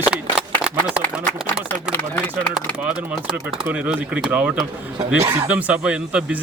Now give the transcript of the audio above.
మన కుటుంబ సభ్యుడు మరణించాడన్నటువంటి బాధను మనసులో పెట్టుకొని ఈరోజు ఇక్కడికి రావటం, రేపు సిద్ధం సభ ఎంత బిజీ.